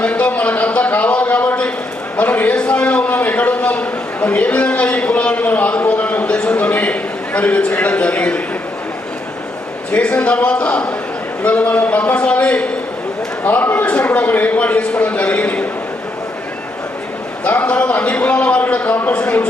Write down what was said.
ఎంతో మనకంతా కావాలి కాబట్టి మనం ఏ స్థాయిలో ఉన్నాం, ఎక్కడున్నాం, మరి ఏ విధంగా ఈ కులాలను మనం ఆదుకోవాలనే ఉద్దేశంతోనే మరి ఇది చేయడం జరిగింది. చేసిన తర్వాత ఇవాళ మనం పద్మశాలి కార్పొరేషన్ కూడా ఒకటి ఏర్పాటు చేసుకోవడం జరిగింది. దాని తర్వాత అన్ని కులాల వారు కూడా కార్పొరేషన్.